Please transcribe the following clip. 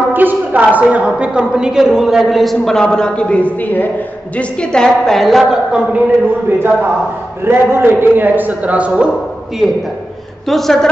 किस प्रकार से यहाँ पे कंपनी के रूल रेगुलेशन बना बना के भेजती है, जिसके तहत पहला कंपनी ने रूल भेजा था रेगुलेटिंग एक्ट 1773। तो